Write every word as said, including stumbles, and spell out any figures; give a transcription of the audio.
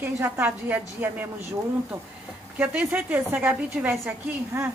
Quem já tá dia a dia mesmo junto. Porque eu tenho certeza, se a Gabi tivesse aqui, hã,